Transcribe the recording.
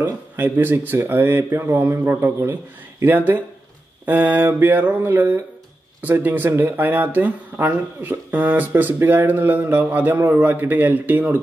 IP6, അതായത് APM roaming protocol. ഇതിനകത്ത് bearer എന്നുള്ളൊരു സെറ്റിങ്സ് ഉണ്ട്. അതിനകത്ത് അൺസ്പെസിഫിക് ആയിട്ട് എന്നുള്ളതുണ്ടാവും. അത് നമ്മൾ ഒഴിവാക്കിയിട്ട് LT എന്ന് കൊടുക്കുക.